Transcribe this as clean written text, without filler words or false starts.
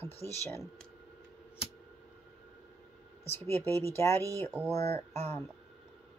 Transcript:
Completion. This could be a baby daddy or